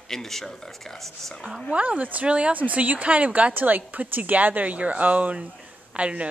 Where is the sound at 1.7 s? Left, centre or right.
Right.